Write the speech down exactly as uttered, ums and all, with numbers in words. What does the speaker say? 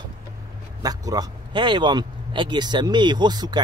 Mekkora hely van, egészen mély, hosszúkás.